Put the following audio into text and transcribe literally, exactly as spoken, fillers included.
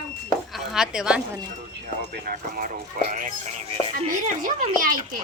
હા, તે વાંધો નહીં. છે. આવો બેન, આટો મારો. ઉપર અનેક ઘણી વેરાયટી. આ મિરર જો મમ્મી, આ રીતે.